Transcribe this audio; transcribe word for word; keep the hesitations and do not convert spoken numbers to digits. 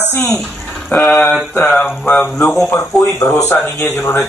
लोगों पर कोई भरोसा नहीं है जिन्होंने।